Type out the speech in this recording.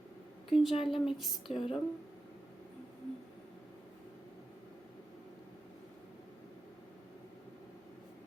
Güncellemek istiyorum.